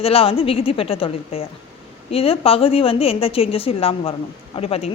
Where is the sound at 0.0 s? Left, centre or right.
Left.